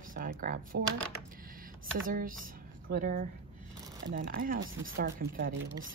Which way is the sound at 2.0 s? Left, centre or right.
Right.